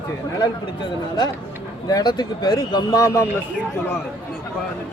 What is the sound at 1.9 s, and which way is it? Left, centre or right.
Speech, left.